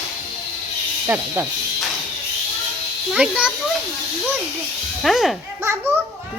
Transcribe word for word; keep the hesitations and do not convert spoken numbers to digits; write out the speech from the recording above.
দাঁড়া দাঁড়া। বাবু। হ্যাঁ। বাবু।